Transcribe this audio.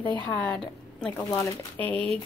They had like a lot of egg.